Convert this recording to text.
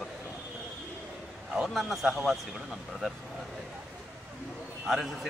ಭಕ್ತರು ಅಂತ. ಅವ್ರು ನನ್ನ ಸಹವಾಸಿಗಳು, ನನ್ನ ಬ್ರದರ್ಸ್. RSS.